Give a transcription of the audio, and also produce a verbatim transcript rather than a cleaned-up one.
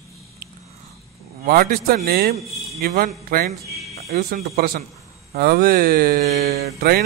What is the name given train use in depression? அதாவது train.